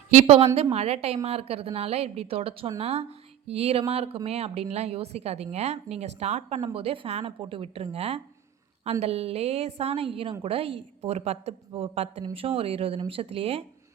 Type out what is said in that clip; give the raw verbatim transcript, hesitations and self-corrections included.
இப்போ வந்து மழை டைமாக இருக்கிறதுனால இப்படி தொடச்சோன்னா ஈரமாக இருக்குமே அப்படின்லாம் யோசிக்காதீங்க. நீங்கள் ஸ்டார்ட் பண்ணும்போதே ஃபேனை போட்டு விட்டுருங்க. அந்த லேசான ஈரம் கூட ஒரு பத்து பத்து நிமிஷம், ஒரு இருபது நிமிஷத்துலேயே.